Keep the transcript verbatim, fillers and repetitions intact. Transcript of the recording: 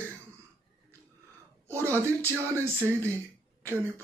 ஒரு அதிர்ச்சியான செய்தி கேள்விப்பட்டேன்.